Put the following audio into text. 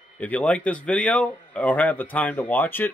If you like this video or have the time to watch it,